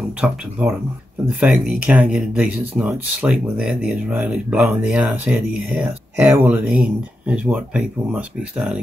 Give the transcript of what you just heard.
From top to bottom. But the fact that you can't get a decent night's sleep without the Israelis blowing the arse out of your house. How will it end is what people must be starting.